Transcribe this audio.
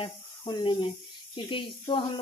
फूलने में, क्योंकि इसको हम।